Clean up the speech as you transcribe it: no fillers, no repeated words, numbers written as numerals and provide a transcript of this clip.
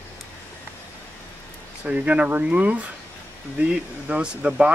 So you're going to remove the bottom.